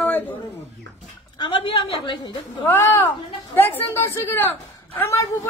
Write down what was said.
আমার বিয়ে আমি একলাই খাই। হ্যাঁ, দেখছেন দর্শকেরা, আমার ফুফু।